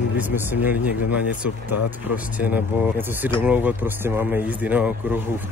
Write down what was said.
Bychom se měli někde na něco ptát prostě, nebo něco si domlouvat, prostě máme jízdy na okruhu.